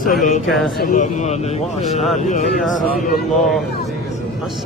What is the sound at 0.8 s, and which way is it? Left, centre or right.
Speech, left.